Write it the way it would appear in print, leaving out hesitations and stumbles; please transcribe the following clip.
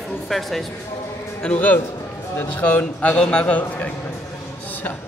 Hoe vers deze is. En hoe rood. Dit is gewoon aroma rood. Kijk. Zo.